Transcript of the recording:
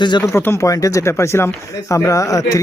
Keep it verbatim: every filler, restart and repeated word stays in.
যেহেতু প্রথম পয়েন্টে যেটা পাইছিলাম আমরা।